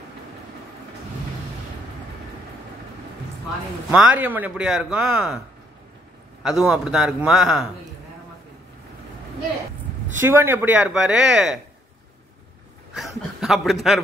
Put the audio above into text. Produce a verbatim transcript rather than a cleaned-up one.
மாரியம்மன் எப்படியா இருக்கும்? அதுவும் அப்படித்தான் இருக்குமா? சிவன் எப்படியா இருப்பாரு? அப்படித்தான்.